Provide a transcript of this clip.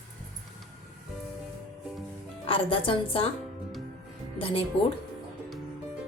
अर्धा चमचा धनेपूड.